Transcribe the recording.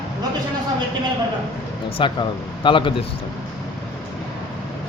ಲೋಕೇಶ್ ಅಣ್ಣ ಸಹ ವೇದಿಕೆ ಮೇಲೆ ಬರಬೇಕು. ಸಾಕು, ತಾಲೂಕು ಅಧ್ಯಕ್ಷ ಸಾಕು.